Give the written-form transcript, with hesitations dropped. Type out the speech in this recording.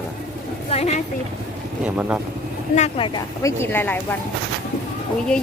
150 เนี่ยมันนัก นักเลยจ้ะ เอาไปกิ๋นหลายๆ วัน อุ้ย เย